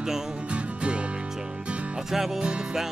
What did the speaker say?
Stone, Wilmington. I've traveled.